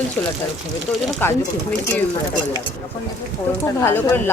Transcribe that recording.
ছোলার ডাল খাবে, তো ওই জন্য কাজু কিশমিশ দিয়ে ইউজ করলাম। তো খুব ভালো করে।